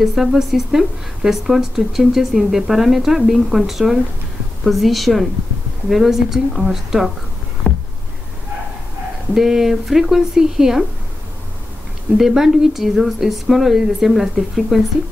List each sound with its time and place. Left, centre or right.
0.0 s a woman's voice: centre
7.7 s a sound: left
9.3 s speech: centre
12.2 s a woman's voice: centre